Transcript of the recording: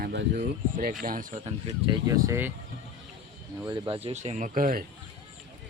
આ બાજુ break dance વતન ફિટ થઈ ગયો છે અને ઓલી બાજુ છે મગર.